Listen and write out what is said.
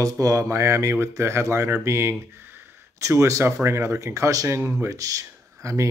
Blow out Miami, with the headliner being Tua suffering another concussion, which,